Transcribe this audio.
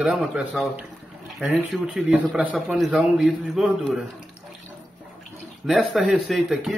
Grama, pessoal, a gente utiliza para saponizar 1 litro de gordura. Nesta receita aqui,